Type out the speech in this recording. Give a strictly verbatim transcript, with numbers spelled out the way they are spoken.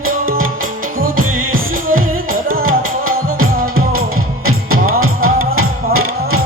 ખુદ ઈશ્વર ધરા પર.